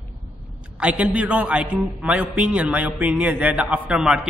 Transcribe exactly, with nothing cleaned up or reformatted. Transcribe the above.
I can be wrong. I think my opinion, my opinion is that the aftermarket.